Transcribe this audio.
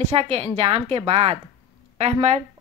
निशा के अंजाम के बाद अहमर।